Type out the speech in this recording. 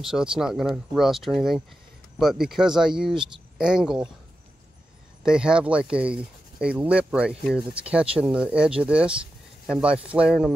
So it's not going to rust or anything. But because I used angle, they have like a lip right here that's catching the edge of this, and by flaring them